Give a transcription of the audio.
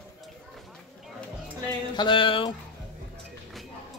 Hello. Hello.